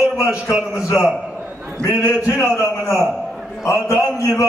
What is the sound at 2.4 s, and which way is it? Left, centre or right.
Speech, left.